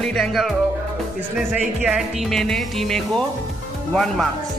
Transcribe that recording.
Angle इसने सही किया है टीम ए ने, टीम ए को 1 मार्क्स।